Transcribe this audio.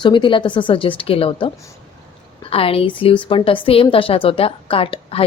So मी तिला तसं suggest केलं होतं आणि स्लीव्स पण सेम तशाच होत्या, काट.